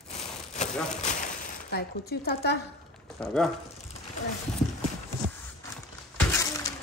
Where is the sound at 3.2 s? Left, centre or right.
Centre.